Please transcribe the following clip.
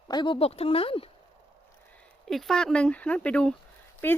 ใบบัวบกทั้งนั้น อีกฟากหนึ่งนั่นไปดู ปี